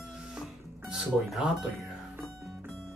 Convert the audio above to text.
すごいなという。